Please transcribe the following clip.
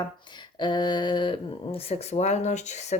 seksualność.